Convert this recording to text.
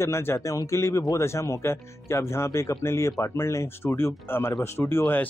करना चाहते हैं उनके लिए भी बहुत अच्छा मौका है कि आप यहाँ पे एक अपने लिए अपार्टमेंट लें। स्टूडियो हमारे पास स्टूडियो है,